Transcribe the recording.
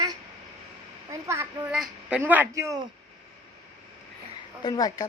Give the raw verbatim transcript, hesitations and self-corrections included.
เป็นหวัดดูนะ เป็นหวัดอยู่ เป็นหวัดก็